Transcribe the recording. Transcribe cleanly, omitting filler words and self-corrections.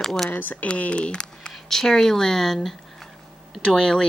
It was a Cherrylyn doily.